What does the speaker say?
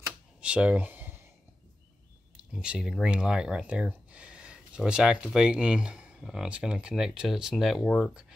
So you can see the green light right there. So it's activating. It's going to connect to its network.